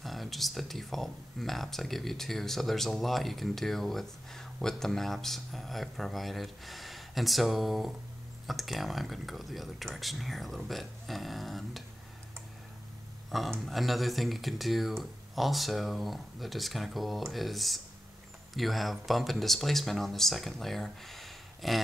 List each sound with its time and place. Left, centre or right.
0.0 s speech: centre
13.5 s speech: centre